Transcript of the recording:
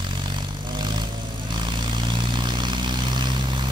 (no speech)